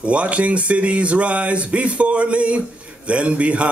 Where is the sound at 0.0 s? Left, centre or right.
Right.